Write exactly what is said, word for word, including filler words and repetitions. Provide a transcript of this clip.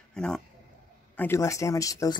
I don't, I do less damage to those.